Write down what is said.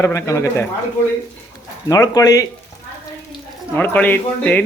ಹೋಗುತ್ತೆ. ಮಾಡ್ಕೊಳ್ಳಿ. ನೋಡ್ಕೊಳ್ಳಿ, ನೋಡ್ಕೊಳ್ಳಿ.